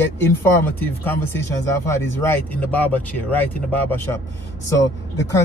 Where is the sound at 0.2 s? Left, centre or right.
Centre.